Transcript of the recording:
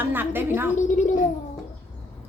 นับได้พี่น้อง